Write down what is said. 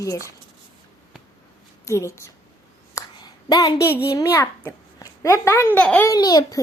Direkt. Ben dediğimi yaptım. Ve ben de öyle yapıyorum.